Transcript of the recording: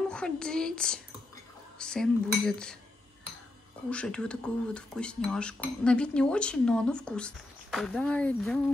Уходить. Сын будет кушать вот такую вот вкусняшку. На вид не очень, но оно вкусно. Куда идем?